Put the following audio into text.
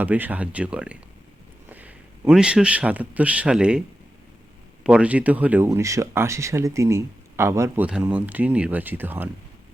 সাহায্য করে। 1977 সালে পরাজিত হলেও 1980 সালে তিনি আবার প্রধানমন্ত্রী নির্বাচিত হন।